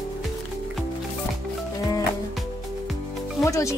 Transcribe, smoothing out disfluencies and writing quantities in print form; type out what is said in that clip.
Moto G.